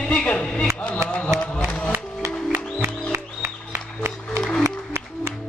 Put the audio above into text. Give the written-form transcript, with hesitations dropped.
Tiger. الله الله.